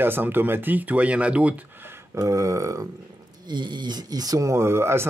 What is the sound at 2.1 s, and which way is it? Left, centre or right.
Speech, right.